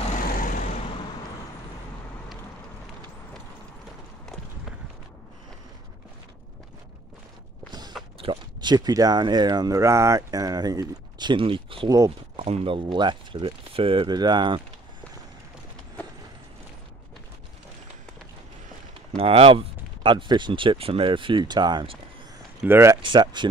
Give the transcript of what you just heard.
Got Chippy down here on the right, and I think Chinley Club on the left a bit further down. Now I've had fish and chips from here a few times. They're exceptional.